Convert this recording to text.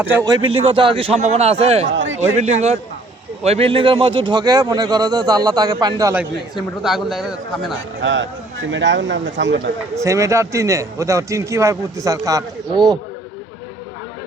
আচ্ছা, ওই বিল্ডিং যাওয়ার কি সম্ভাবনা আছে? ওই বিল্ডিং এর মধ্যে ঢোকে মনে করো যে জানলা তাকে পানি দেওয়া লাগবে, সিমেন্টের তো আগুন লাগলে থামে না। হ্যাঁ, সিমেন্ট আগুন না থামবে না। সিমেন্ট আর টিনে, ওটা টিন কিভাবে পুড়তেছে আর কাঠ ও।